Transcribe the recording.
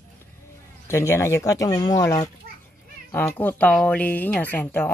Cov ntses no ces koj coj mus muag los kuj tau li ib nyuag xees tawm.